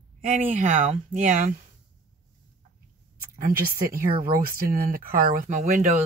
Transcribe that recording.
Anyhow, yeah. I'm just sitting here roasting in the car with my windows